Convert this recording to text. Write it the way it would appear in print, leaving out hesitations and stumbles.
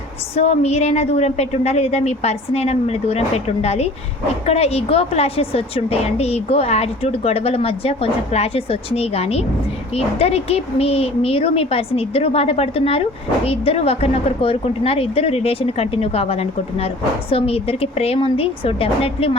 So మీరైనా దూరం పెట్టి ఉండాలి, లేదా మీ పర్సన్ అయినా మిమ్మల్ని దూరం పెట్టి ఉండాలి. ఇక్కడ ఈగో క్లాషెస్ వచ్చి ఉంటాయండి. ఈగో, యాటిట్యూడ్, గొడవల మధ్య కొంచెం క్లాషెస్ వచ్చినాయి. కానీ ఇద్దరికి మీరు మీ పర్సన్ ఇద్దరు బాధపడుతున్నారు, ఇద్దరు ఒకరినొకరు కోరుకుంటున్నారు, ఇద్దరు రిలేషన్ కంటిన్యూ కావాలనుకుంటున్నారు. సో మీ ఇద్దరికి ప్రేమ ఉంది. So definitely.